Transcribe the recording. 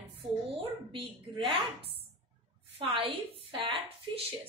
Four big rats, five fat fishes.